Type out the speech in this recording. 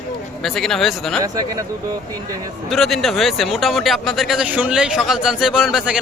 বেচা কিনা হয়েছে তো না? বেচা কিনা দুটো তিনটে হয়েছে। দুটো তিনটে হয়েছে। মোটামুটি আপনাদের কাছে শুনলেই সকাল চান্সেই বলেন বেচা।